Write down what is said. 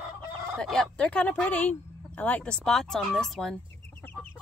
But yep, they're kind of pretty. I like the spots on this one.